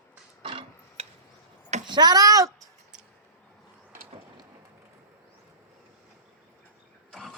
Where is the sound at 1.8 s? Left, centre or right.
Right.